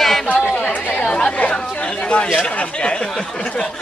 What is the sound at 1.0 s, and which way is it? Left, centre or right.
Chatter, left.